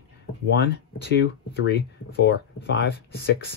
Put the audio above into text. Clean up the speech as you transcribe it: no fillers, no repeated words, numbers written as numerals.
1, 2, 3, 4, 5, 6,